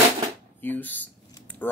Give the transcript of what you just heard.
Use.